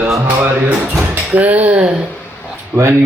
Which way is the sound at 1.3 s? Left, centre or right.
Right.